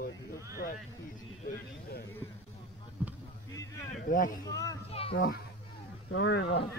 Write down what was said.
Yeah. No, don't worry about it.